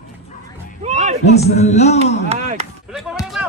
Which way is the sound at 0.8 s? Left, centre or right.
Right.